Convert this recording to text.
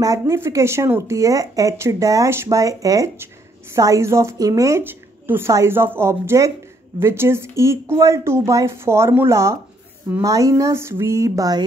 Magnification होती है h dash by h, size of image to size of object, which is equal to by formula minus v by।